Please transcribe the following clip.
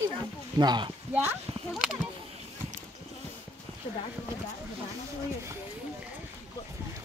Nah. Yeah? The back story is scary.